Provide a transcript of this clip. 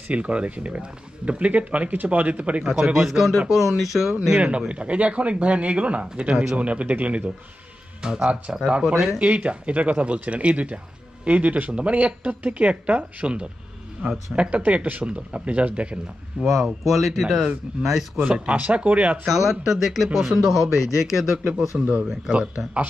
Seal করা দেখে নেবেন। ডুপ্লিকেট অনেক কিছু পাওয়া যেতে পারে, একটু কমে পাওয়া যেতে পারে। ডিসকাউন্টের পর 1999 টাকা। এই যে এখন এক ভাইয়া নিয়ে গেল না, যেটা নিল উনি, আপনি দেখলেনই তো। আচ্ছা, তারপরে এটার কথা বলছিলেন, এই দুইটা সুন্দর, মানে একটার থেকে একটা সুন্দর। একটার থেকে একটা সুন্দর, আপনি জাস্ট দেখেন না। ওয়াও, কোয়ালিটিটা nice quality. আশা করে আছি কালারটা দেখলে পছন্দ হবে, যে কেউ দেখলে পছন্দ হবে কালারটা।